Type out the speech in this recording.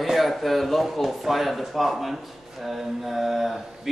Here at the local fire department in.